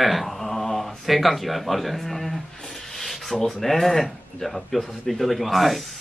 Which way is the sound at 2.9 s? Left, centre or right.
Centre.